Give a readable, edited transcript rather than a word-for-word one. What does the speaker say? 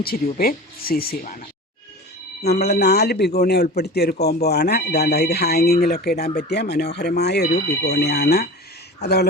രൂപയും CC ആണ്. നമ്മൾ 4 ബിഗോണിയ ഉൾപ്പെടുത്തിയ ഒരു കോംബോ ആണ്. ഇതാണ്ട് ഇത് ഹാങ്ങിങ്ങിലൊക്കെ ഇടാൻ പറ്റിയ മനോഹരമായ ഒരു ബിഗോണിയാണ്. അതുപോലെ.